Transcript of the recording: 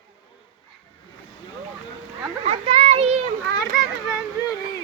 Adayım. Arda ben böyle.